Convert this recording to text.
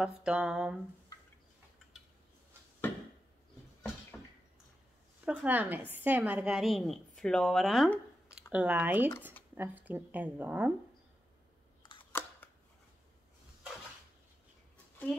Αυτό. Προχωράμε σε μαργαρίνη Flora Light, αυτήν εδώ.